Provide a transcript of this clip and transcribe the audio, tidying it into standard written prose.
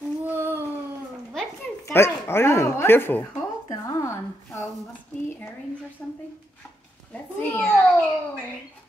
Whoa, what's inside? Aryan, careful. Hold on. Oh, must be earrings or something. Let's see. Whoa.